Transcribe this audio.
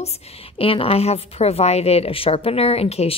And I have provided a sharpener in case